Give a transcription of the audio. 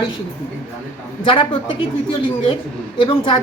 শিল্পী, যারা প্রত্যেকেই তৃতীয় লিঙ্গের এবং যাদের।